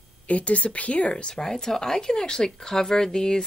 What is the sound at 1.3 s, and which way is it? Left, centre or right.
Speech, centre.